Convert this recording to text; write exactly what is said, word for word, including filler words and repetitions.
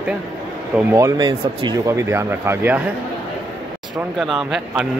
तो मॉल में इन सब चीज़ों का भी ध्यान रखा गया है। रेस्टोरेंट का नाम है अन्ना।